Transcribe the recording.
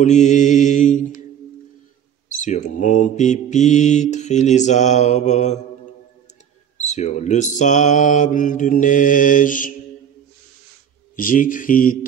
Sur mon pupitre et les arbres, sur le sable de neige, j'écris.